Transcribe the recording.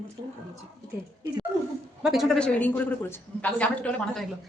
বা পেছনটা বেশ রিং করে করে করেছে। কাগজ আমরা ছোটবেলায় বানাতাম এগুলো।